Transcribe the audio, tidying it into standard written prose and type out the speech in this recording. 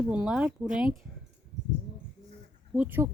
Bunlar bu renk. Bu çok.